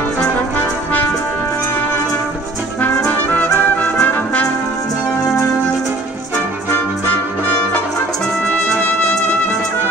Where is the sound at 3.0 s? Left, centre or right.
Left.